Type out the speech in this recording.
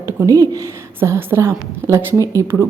పట్టుకుని సహస్ర, లక్ష్మి ఇప్పుడు.